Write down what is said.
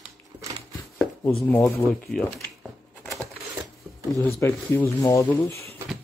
Os módulos aqui, ó. Os respectivos módulos.